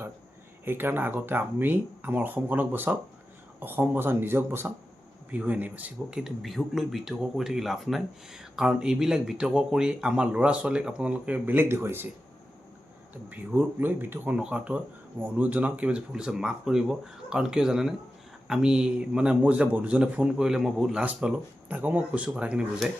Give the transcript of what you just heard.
সেইকাৰণে আগতে আমি আমাৰ অসমখনক বচাওক, অসম বচাওক, নিজক বচাওক, বিহু এনেই বাচিব। কিন্তু বিহুক লৈ বিতৰ্ক কৰি থাকি লাভ নাই, কাৰণ এইবিলাক বিতৰ্ক কৰি আমাৰ ল'ৰা ছোৱালীক আপোনালোকে বেলেগ দেখুৱাইছে। বিহুক লৈ বিতৰ্ক নকৰাটো মই অনুৰোধ জনাওঁ। কিবা যদি ভুল হৈছে মাফ কৰিব। কাৰণ কিয় জানেনে, আমি মানে মোৰ যেতিয়া বন্ধুজনে ফোন কৰিলে মই বহুত লাজ পালোঁ, তাকো মই কৈছোঁ কথাখিনি বুজাই।